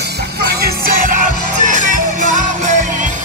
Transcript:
Like Frankie said, I did it my way.